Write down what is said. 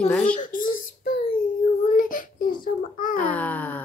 Image. Je sais pas, je voulais les hommes. Ah.